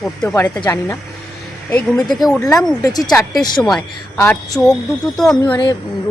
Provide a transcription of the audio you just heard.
পড়তেও পারে, তা জানি না। এই ঘুম থেকে উঠলাম, উঠেছি 4টের সময়। আর চোখ দুটো তো আমি মানে